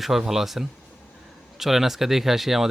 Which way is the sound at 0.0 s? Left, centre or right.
Centre.